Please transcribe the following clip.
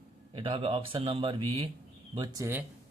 এটা হবে option number B, হচ্ছে।